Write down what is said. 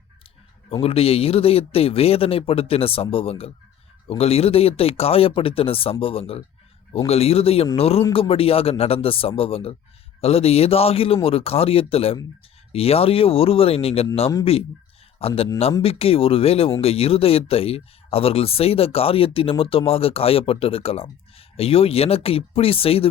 உங்களுடைய இருதயத்தை வேதனைப்படுத்தின சம்பவங்கள், உங்கள் இருதயத்தை காயப்படுத்தின சம்பவங்கள், உங்கள் இருதயம் நொறுங்கும்படியாக நடந்த சம்பவங்கள், அல்லது ஏதாகிலும் ஒரு காரியத்தில் யாரையோ ஒருவரை நீங்கள் நம்பி அந்த நம்பிக்கை ஒருவேளை உங்கள் இருதயத்தை அவர்கள் செய்த காரியத்தின் நிமித்தமாக காயப்பட்டிருக்கலாம். ஐயோ, எனக்கு இப்படி செய்து.